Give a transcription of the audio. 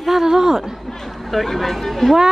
That a lot. Thought you would. Wow.